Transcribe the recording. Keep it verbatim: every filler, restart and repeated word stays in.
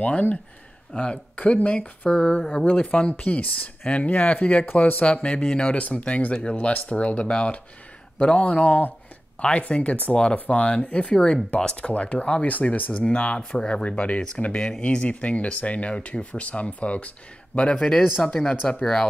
One uh, could make for a really fun piece. And yeah, if you get close up, maybe you notice some things that you're less thrilled about. But all in all, I think it's a lot of fun. If you're a bust collector, obviously this is not for everybody. It's gonna be an easy thing to say no to for some folks. But if it is something that's up your alley,